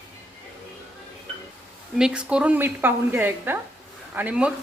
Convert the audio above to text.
Mix करून मीठ पाहून घ्या एकदा आणि मग.